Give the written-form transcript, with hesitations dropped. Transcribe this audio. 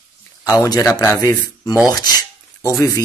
Aonde era para ver morte, houve vida.